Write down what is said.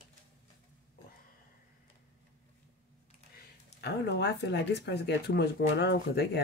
I don't know. I feel like this person got too much going on because they got